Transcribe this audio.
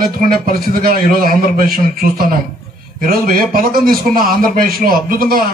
ఎత్తుకునే పరిస్థితిగా ఈరోజు ఆంధ్రప్రదేశ్ చూస్తున్నాం. ఈరోజు ఏ పథకం తీసుకున్నా ఆంధ్రప్రదేశ్లో అద్భుతంగా.